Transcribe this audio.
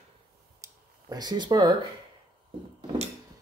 I see spark.